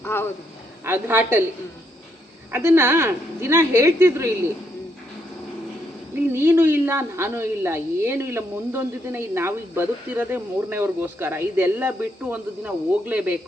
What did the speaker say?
ಹೌದು. ಆ ಘಾಟಲ್ಲಿ ಅದನ್ನ ದಿನ ಹೇಳ್ತಿದ್ರು. ಇಲ್ಲಿ ನೀನು ಇಲ್ಲ, ನಾನು ಇಲ್ಲ, ಏನು ಇಲ್ಲ. ಮುಂದೊಂದು ದಿನ ನಾವೀಗ ಬದುಕ್ತಿರೋದೇ ಮೂರನೇವ್ರಿಗೋಸ್ಕರ. ಇದೆಲ್ಲ ಬಿಟ್ಟು ಒಂದು ದಿನ ಹೋಗ್ಲೇಬೇಕು.